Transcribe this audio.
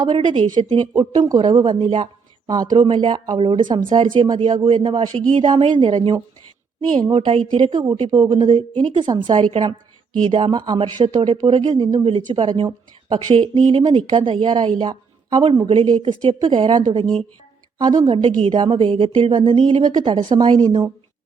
അവരുടെ ദേഷ്യത്തിന് ഒട്ടും കുറവ് വന്നില്ല. മാത്രവുമല്ല, അവളോട് സംസാരിച്ചേ മതിയാകൂ എന്ന വാശി ഗീതാമ്മയിൽ നിറഞ്ഞു. നീ എങ്ങോട്ടായി തിരക്ക് കൂട്ടി പോകുന്നത്? എനിക്ക് സംസാരിക്കണം. ഗീതാമ്മ അമർഷത്തോടെ പുറകിൽ നിന്നും വിളിച്ചു പറഞ്ഞു. പക്ഷേ നീലിമ നിൽക്കാൻ തയ്യാറായില്ല. അവൾ മുകളിലേക്ക് സ്റ്റെപ്പ് കയറാൻ തുടങ്ങി. അതും കണ്ട് ഗീതാമ്മ വേഗത്തിൽ വന്ന് നീലിമക്ക് തടസ്സമായി നിന്നു.